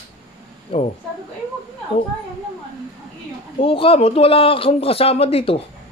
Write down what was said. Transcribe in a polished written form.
Oh. Sabi ko, eh, wag na. Oh. Sayang naman. Ang iyong Oo, kamot, wala akong kasama dito.